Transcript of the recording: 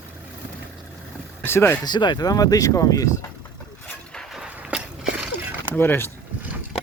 Сідайте, сідайте, там водичка вам є. Обережно.